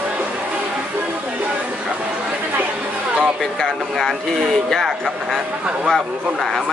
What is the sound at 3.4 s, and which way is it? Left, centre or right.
Speech, centre.